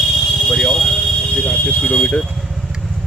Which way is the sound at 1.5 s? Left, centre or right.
Left.